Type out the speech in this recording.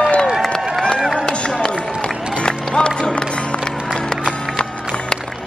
Are you on the show? Welcome.